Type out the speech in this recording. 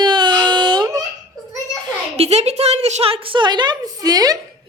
Hızlıca söyle. Bize bir tane de şarkı söyler misin?